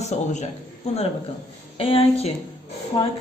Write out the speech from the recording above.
Nasıl olacak? Bunlara bakalım. Eğer ki fark